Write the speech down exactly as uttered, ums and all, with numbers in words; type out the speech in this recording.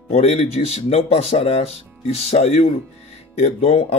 Porém ele disse: não passarás. E saiu Edom.